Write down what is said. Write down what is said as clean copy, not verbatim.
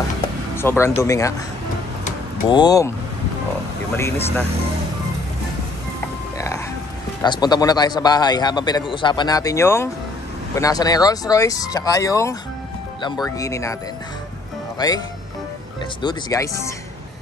Sobrang dumi nga. Boom! Oh, di malinis na. Yeah. Tapos punta muna tayo sa bahay habang pinag-uusapan natin yung kung nasa na yung Rolls Royce tsaka yung Lamborghini natin. Okay? Let's do this, guys.